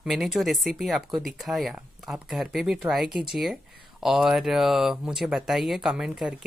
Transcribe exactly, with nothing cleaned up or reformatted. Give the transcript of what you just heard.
मैंने जो रेसिपी आपको दिखाया आप घर पे भी ट्राई कीजिए और मुझे बताइए कमेंट करके।